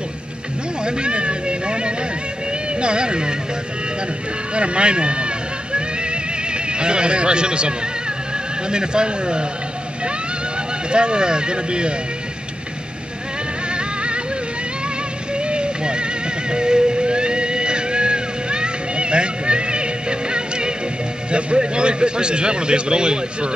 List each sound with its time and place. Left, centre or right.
0.8 s a man's voice: right
4.6 s music: right
8.6 s a man's voice: right
10.9 s a man's voice: right
13.7 s music: right
15.3 s music: right
21.3 s a man's voice: right